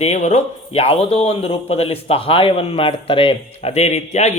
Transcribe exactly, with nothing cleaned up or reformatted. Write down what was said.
ದೇವರು ಯಾವುದೋ ಒಂದು ರೂಪದಲ್ಲಿ ಸಹಾಯವನ್ನು ಮಾಡ್ತಾರೆ. ಅದೇ ರೀತಿಯಾಗಿ.